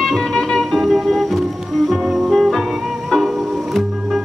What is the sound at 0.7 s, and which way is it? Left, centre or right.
Music, centre.